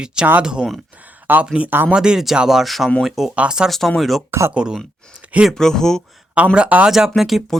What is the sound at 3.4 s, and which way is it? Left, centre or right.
Speech, right.